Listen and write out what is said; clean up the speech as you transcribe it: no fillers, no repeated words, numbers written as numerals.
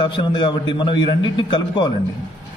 Option ఉంది కాబట్టి మనం ఈ రెండింటిని కలుపుకోవాలండి.